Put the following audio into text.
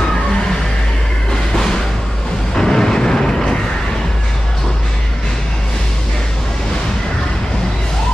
(no speech)